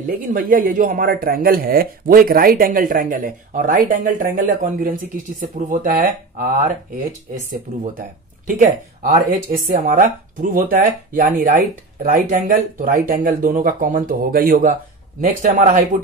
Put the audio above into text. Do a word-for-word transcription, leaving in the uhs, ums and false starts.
लेकिन भैया ये जो हमारा ट्रायंगल है वो एक right angle triangle है, और right angle triangle का कॉन्ग्रुएंसी किस चीज से प्रूव होता है, R H S से प्रूव होता है। ठीक है, R H S से हमारा प्रूव होता है, यानी right right angle तो राइट एंगल दोनों का कॉमन तो होगा ही होगा। नेक्स्ट है हमारा।